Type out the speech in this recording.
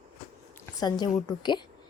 ಸಂಜೆ ಊಟಕ್ಕೆ.